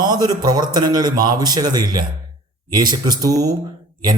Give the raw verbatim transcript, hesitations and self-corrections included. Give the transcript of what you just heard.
യാതൊരു പ്രവർത്തനങ്ങളുടെയും ആവശ്യകതയില്ല. യേശുക്രിസ്തു.